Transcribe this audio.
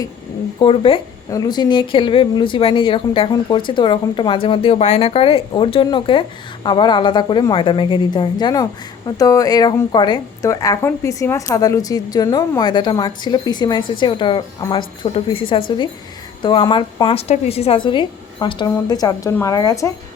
করবে, লুচি নিয়ে খেলবে, লুচি বানিয়ে যেরকমটা এখন করছে, তো ওরকমটা মাঝে মধ্যে ও বায়না করে, ওর জন্য ওকে আবার আলাদা করে ময়দা মেখে দিতে হয়, জানো তো, এরকম করে। তো এখন পিসিমা সাদা লুচির জন্য ময়দাটা মাখছিল, পিসিমা এসেছে, ওটা আমার ছোটো পিসি শাশুড়ি। তো আমার 5টা পিসি শাশুড়ি, 5টার মধ্যে 4জন মারা গেছে।